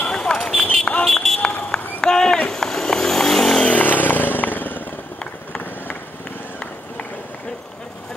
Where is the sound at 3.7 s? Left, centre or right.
Left.